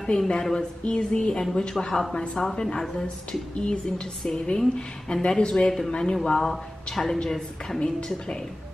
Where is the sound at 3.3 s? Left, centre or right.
Left.